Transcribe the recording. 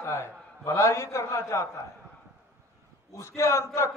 है, भला ही करना चाहता है, उसके अंत।